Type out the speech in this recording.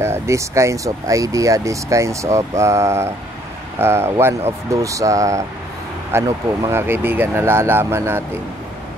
These kinds of idea, these kinds of one of those ano po mga kaibigan, nalalaman natin.